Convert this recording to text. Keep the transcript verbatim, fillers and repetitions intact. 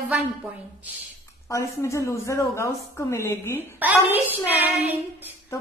One point. और इसमें जो लूजर होगा उसको मिलेगी पनिशमेंट। तो।